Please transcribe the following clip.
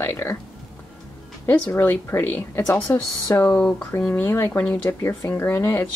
Lighter. It is really pretty. It's also so creamy, like when you dip your finger in it, it's